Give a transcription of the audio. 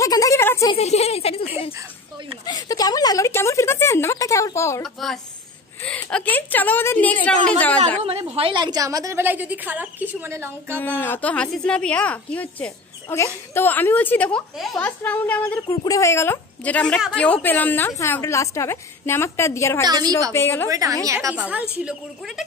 গান্ধারি বেড়াচ্ছে এই সাইডে। তো কেমন লাগলো, আপনি কেমন ফিল করছেন নামাকটা খাওয়ার পর? বাস। ওকে, চলো আমাদের নেক্সট রাউন্ডে যাওয়া যাক। মানে ভয় লাগছে আমাদের বেলায় যদি খারাপ কিছু মানে লঙ্কা বা অত হাসিস না পিয়া, কি হচ্ছে? ওকে, তো আমি বলছি দেখো, ফার্স্ট রাউন্ডে আমাদের কুরকুরে হয়ে গেল, যেটা আমরা কেউ পেলাম না। হ্যাঁ, ওটা লাস্ট হবে। নামাকটা দিয়ার ভাগ্য ছিল, পেয়ে গেল। আমি একা পাবো। বিশাল ছিল কুরকুরেটা।